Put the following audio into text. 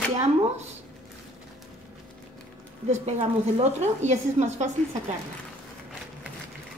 Volteamos, despegamos el otro y así es más fácil sacarla.